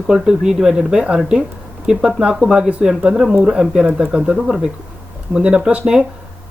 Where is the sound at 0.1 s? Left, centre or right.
Centre.